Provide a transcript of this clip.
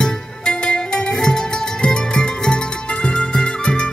(no speech)